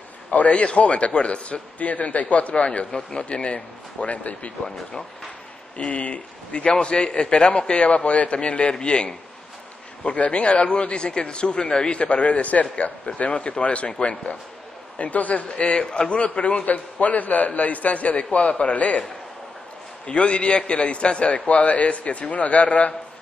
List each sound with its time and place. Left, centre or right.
0.3 s a man's voice: left
3.1 s a man's voice: left
5.8 s a man's voice: left
10.1 s a man's voice: left
12.0 s a man's voice: left
13.0 s a man's voice: left
15.0 s a man's voice: left
15.8 s a man's voice: left
16.2 s a man's voice: left
20.1 s a man's voice: left
21.3 s a man's voice: left